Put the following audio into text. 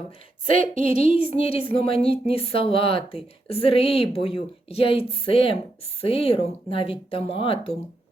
Це і різні різноманітні салати з рибою, яйцем, сиром, навіть томатом.